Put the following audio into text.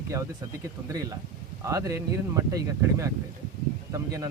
ಯಾವುದೇ ಸದ್ಯಕ್ಕೆ ತೊಂದರೆ ಇಲ್ಲ. ಆದರೆ ನೀರಿನ ಮಟ್ಟ ಈಗ ಕಡಿಮೆ ಆಗ್ತಾ ಇದೆ. ತಮಗೆ ನಾನು.